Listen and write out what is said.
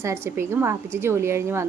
സംസാരിച്ചപ്പോഴേക്കും വാപ്പിച്ച് ജോലി കഴിഞ്ഞ് വന്നു.